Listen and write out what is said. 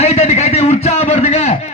கைத்தட்டி கைத்தட்டி உற்சாகப்படுத்துங்க.